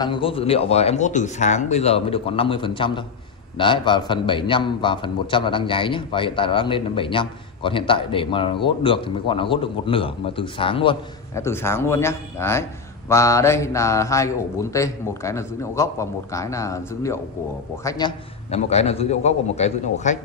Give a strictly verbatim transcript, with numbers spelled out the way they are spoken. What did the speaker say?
Đang gốt dữ liệu và em gốt từ sáng bây giờ mới được còn năm mươi phần trăm thôi. Đấy, và phần bảy mươi lăm và phần một trăm là đang nháy nhé. Và hiện tại nó đang lên đến bảy mươi lăm. Còn hiện tại để mà gốt được thì mới gọi là gốt được một nửa mà từ sáng luôn. Đấy, từ sáng luôn nhá. Đấy. Và đây là hai cái ổ bốn T, một cái là dữ liệu gốc và một cái là dữ liệu của của khách nhá. Đấy, một cái là dữ liệu gốc và một cái dữ liệu của khách.